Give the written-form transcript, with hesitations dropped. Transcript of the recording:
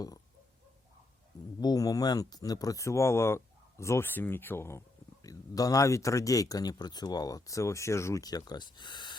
Був момент, не працювало зовсім нічого. Да навіть радійка не працювала. Це взагалі жуть якась.